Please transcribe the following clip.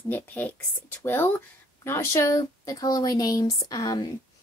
Knit Picks Twill. Not sure the colorway names.